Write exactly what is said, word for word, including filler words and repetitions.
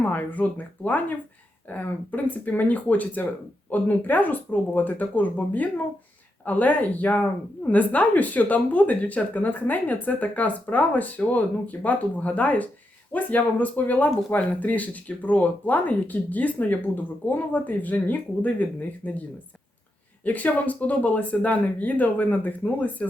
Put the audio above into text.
Маю жодних планів. Е, В принципі, мені хочеться одну пряжу спробувати, також бобінну, але я, ну, не знаю, що там буде, дівчатка. Натхнення — це така справа, що, ну, хіба тут вгадаєш. Ось я вам розповіла буквально трішечки про плани, які дійсно я буду виконувати і вже нікуди від них не дінуся. Якщо вам сподобалося дане відео, ви надихнулися,